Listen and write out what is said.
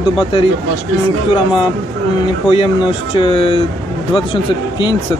Do baterii, która ma pojemność 2500.